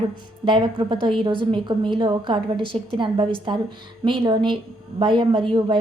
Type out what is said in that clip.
దైవ కృపతో ఈరోజు మీకు మీలో ఒక అటువంటి శక్తిని అనుభవిస్తారు. మీలోని భయం మరియు.